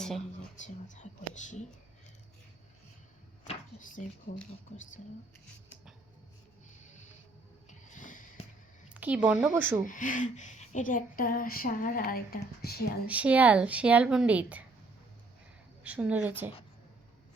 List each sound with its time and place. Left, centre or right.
0.5 s speech: left
3.4 s speech: left
7.7 s snort: left
8.9 s a woman's voice: centre
9.8 s speech: left
13.1 s speech: centre
15.8 s a woman's voice: centre